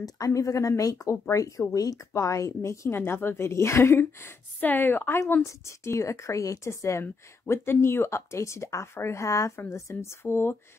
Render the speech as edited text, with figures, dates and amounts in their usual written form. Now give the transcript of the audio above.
I'm either going to make or break your week by making another video. So I wanted to do a create a sim with the new updated afro hair from The Sims 4.